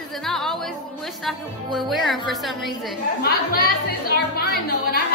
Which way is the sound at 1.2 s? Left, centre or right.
Centre.